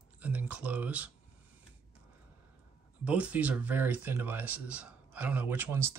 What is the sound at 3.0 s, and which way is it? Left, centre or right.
Speech, centre.